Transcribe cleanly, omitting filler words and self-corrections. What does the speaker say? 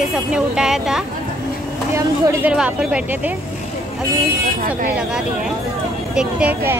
सबने उठाया था, फिर हम थोड़ी देर वहाँ पर बैठे थे। अभी सबने लगा दिया है, देखते हैं क्या।